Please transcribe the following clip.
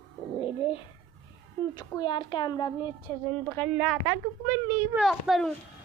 मुझको यार कैमरा भी अच्छे से नहीं पकड़ना आता क्योंकि मैं नहीं ब्लॉग करूँ।